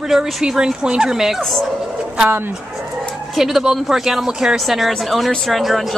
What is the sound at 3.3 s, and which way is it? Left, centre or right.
A woman's voice, centre.